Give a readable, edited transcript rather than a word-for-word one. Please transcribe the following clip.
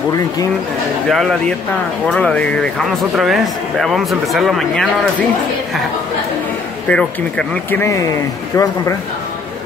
Burger King, ya la dieta, ahora la dejamos otra vez. Ya vamos a empezar la mañana, ahora sí. Pero que mi carnal quiere... ¿Qué vas a comprar?